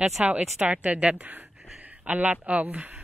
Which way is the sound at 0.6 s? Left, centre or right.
Right.